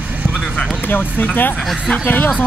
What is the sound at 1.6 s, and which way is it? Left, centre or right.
Speech, centre.